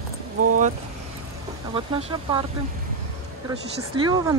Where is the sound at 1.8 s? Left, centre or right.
Centre.